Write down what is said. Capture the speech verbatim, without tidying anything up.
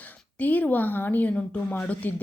ತೀವ್ರ ಹಾನಿಯನ್ನುಂಟು ಮಾಡುತ್ತಿದೆ.